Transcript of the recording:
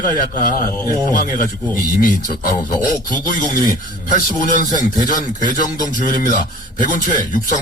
약간 당황해가지고. 이미 9920님이 85년생 대전 괴정동 주민입니다. 백운최 육상.